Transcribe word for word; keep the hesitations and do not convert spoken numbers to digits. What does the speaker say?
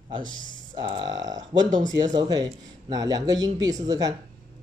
啊啊，问东西的时候可以拿两个硬币试试看。